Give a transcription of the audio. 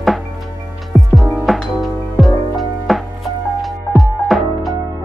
(no speech)